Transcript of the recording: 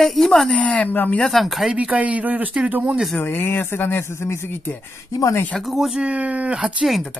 今ね、まあ皆さん買い控えいろいろしてると思うんですよ。円安がね、進みすぎて。今ね、158円だった。